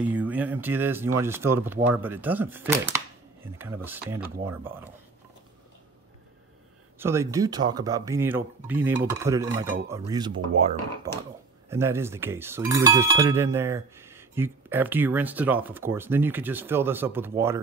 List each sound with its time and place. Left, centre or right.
0.0 s speech: centre
7.0 s speech: centre